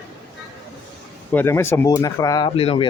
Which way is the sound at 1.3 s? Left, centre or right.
Centre.